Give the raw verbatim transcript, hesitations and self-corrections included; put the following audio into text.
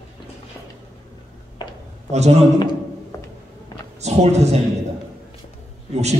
어, 저는 서울 태생입니다. 육십.